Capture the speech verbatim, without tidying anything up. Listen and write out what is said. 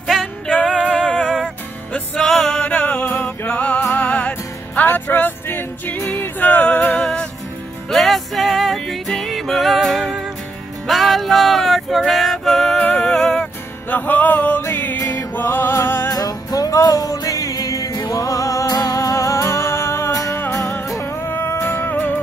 Defender, the Son of God. I trust in Jesus, blessed Redeemer, my Lord forever, the Holy One, the Holy One.